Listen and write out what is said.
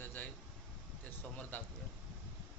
जाईल ते समोर दाखवूया.